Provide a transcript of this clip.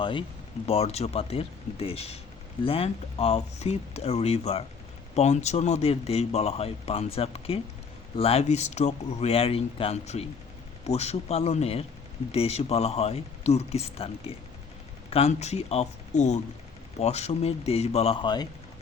হয় বজ্রপাতের দেশ। Land of fifth river, পঞ্চনদের দেশ বলা হয় পাঞ্জাবকে। Live stock rearing country, পশুপালনের দেশ বলা হয় তুর্কিস্তানকে। কান্ট্রি অফ উল, পশমের দেশ বলা হয়।